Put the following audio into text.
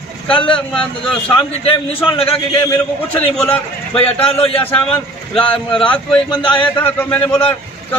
कल शाम की टाइम निशान लगा के गए, मेरे को कुछ नहीं बोला भाई हटा लो या सामान। रात को एक बंदा आया था तो मैंने बोला।